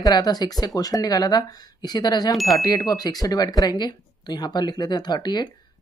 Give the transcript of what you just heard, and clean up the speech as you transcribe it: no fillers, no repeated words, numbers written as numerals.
कराया था, 6 से क्वोशेंट निकाला था। इसी तरह से हम 38 को अब 6 से डिवाइड कराएंगे, तो यहाँ पर लिख लेते हैं 38।